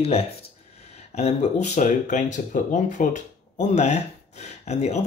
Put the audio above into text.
Left. And then we're also going to put one prod on there and the other.